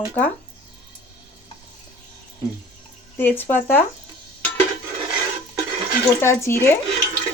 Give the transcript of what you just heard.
লঙ্কা, তেজপাতা, গোটা জিরে।